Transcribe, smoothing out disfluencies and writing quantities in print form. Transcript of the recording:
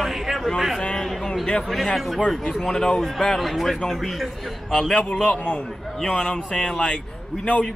You know what I'm saying? You're gonna definitely have to work. It's one of those battles where it's gonna be a level up moment. You know what I'm saying? Like, we know you.